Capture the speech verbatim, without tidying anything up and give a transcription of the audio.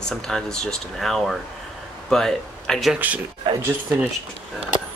Sometimes it's just an hour. But I just, I just finished uh,